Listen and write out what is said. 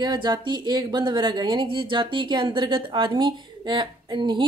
जाति एक बंद वर्ग है, यानी कि जाति के अंतर्गत आदमी नहीं।